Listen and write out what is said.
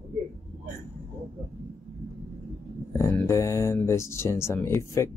And then let's change some effect.